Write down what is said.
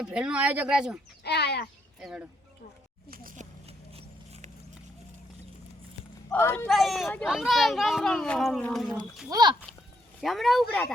ભેળનું આયોજક રાખ્યું. એ આયા. એ હેડો. રામ રામ રામ રામ રામ રામ. બોલો. જમણા ઉપરા.